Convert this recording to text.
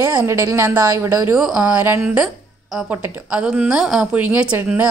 അതിൻ്റെ ഇടയിൽ ഞാൻ ദാ ഇവിടെ ഒരു 2 പൊട്ടറ്റോ അതൊന്ന് പുഴുങ്ങി വെച്ചിട്ടുണ്ട്.